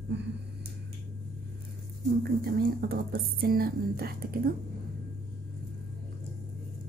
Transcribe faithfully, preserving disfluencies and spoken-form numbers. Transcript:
ممكن كمان اضغط بس سنة من تحت كده.